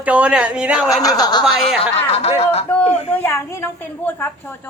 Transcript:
โจเนี่ยมีหน้าแวนอยู่สองใบอ่ะ ดูอย่างที่น้องตินพูดครับโชโจ